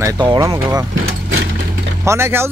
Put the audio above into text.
Này to lắm các bạn. Hòn này khéo.